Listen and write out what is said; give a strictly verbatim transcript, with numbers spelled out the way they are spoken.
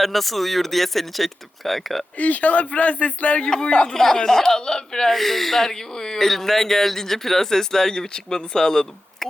Nasıl uyur diye seni çektim kanka. İnşallah prensesler gibi uyuyordun yani. İnşallah prensesler gibi uyuyorum. Elimden geldiğince prensesler gibi çıkmanı sağladım.